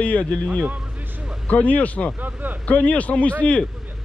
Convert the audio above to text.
Или нет? Конечно. Когда? Конечно, мы с ней.